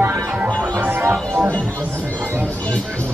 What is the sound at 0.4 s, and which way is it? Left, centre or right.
Music, right.